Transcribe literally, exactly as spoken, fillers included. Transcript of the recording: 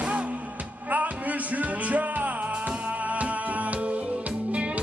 I miss you, child.